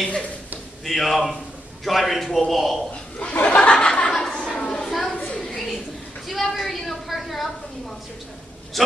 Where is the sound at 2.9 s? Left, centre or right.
Left.